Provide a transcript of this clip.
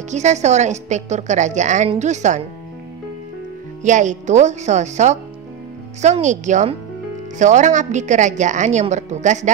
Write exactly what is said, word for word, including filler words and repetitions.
Kisah seorang inspektur kerajaan Joseon, yaitu sosok Song Yi-gyeom, seorang abdi kerajaan yang bertugas.